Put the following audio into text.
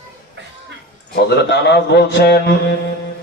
হযরত আনাস বলছেন,